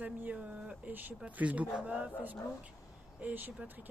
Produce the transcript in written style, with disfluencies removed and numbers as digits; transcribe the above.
Amis et chez Patrick Facebook. MMA, Facebook et chez Patrick.